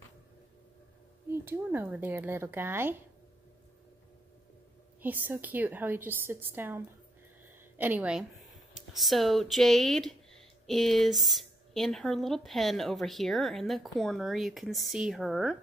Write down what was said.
What are you doing over there, little guy? He's so cute how he just sits down. Anyway, so Jaide is in her little pen over here in the corner. You can see her.